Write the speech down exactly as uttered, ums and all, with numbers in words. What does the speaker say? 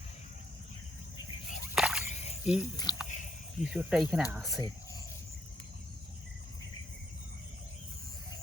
এই কিছু একটা এখানে আছে।